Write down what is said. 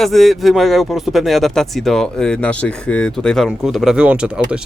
Pojazdy wymagają po prostu pewnej adaptacji do naszych tutaj warunków. Dobra, wyłączę to auto jeszcze.